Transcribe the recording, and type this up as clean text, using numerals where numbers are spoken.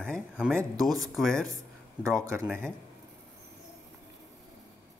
है। हमें दो स्क्वायर्स ड्रॉ करने हैं।